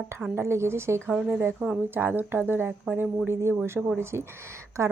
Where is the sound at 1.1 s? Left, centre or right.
Right.